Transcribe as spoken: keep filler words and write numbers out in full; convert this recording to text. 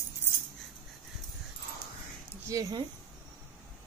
ये हैं।